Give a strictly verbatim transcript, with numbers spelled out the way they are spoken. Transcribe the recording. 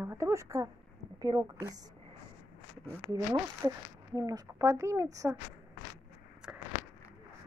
Ватрушка, пирог из девяностых, немножко подымется.